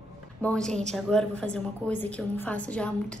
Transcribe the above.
Bom, gente, agora eu vou fazer uma coisa que eu não faço já há muito